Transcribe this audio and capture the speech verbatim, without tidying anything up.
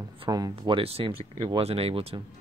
From what it seems, it wasn't able to.